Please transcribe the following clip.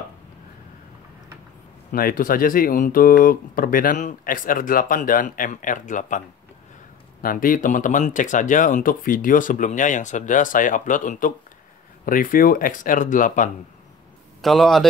Nah, itu saja sih untuk perbedaan XR8 dan MR8. Nanti teman-teman cek saja untuk video sebelumnya yang sudah saya upload untuk review XR8. Kalau ada